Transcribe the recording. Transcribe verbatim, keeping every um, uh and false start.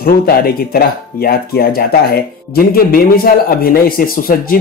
ध्रुव तारे की तरह याद किया जाता है, जिनके बेमिसाल अभिनय से सुसज्जित।